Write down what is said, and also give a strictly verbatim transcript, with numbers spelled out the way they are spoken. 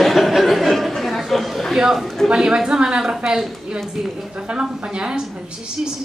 Jo, quan li vaig demanar al Rafael, li vaig dir: "Rafael, m'acompanyaràs?" Em va dir: "Sí, sí, sí."